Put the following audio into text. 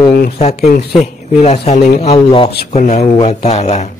Saking sih wilasaning Allah Subhanahu wa taala.